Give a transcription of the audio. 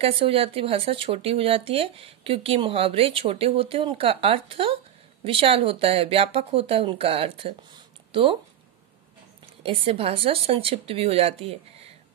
कैसे हो जाती है? भाषा छोटी हो जाती है, क्योंकि मुहावरे छोटे होते हैं, उनका अर्थ विशाल होता है, व्यापक होता है उनका अर्थ, तो इससे भाषा संक्षिप्त भी हो जाती है।